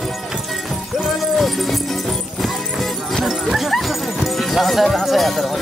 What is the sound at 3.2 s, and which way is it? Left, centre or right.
Dog, centre.